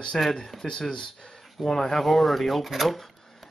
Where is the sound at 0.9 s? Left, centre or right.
Left.